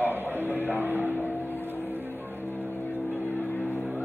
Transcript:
我哋分享。